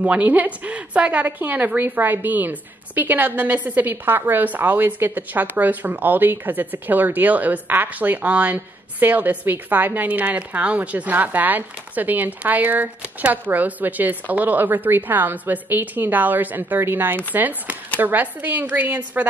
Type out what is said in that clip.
Wanting it. So I got a can of refried beans. Speaking of the Mississippi pot roast, I always get the chuck roast from Aldi because it's a killer deal. It was actually on sale this week, $5.99 a pound, which is not bad. So the entire chuck roast, which is a little over 3 pounds, was $18.39. The rest of the ingredients for